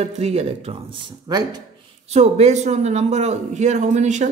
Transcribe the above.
3 electrons, right? So based on the number of here, how many shells?